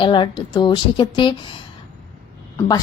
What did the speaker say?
Alert. তো সেক্ষেত্রে।